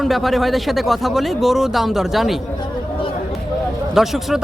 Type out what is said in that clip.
ব্যাপারী ভাইদের সাথে কথা বলি, গরুর দাম দর জানি। দর্শক শ্রোতা।